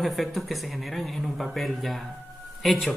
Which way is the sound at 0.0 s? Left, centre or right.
Centre.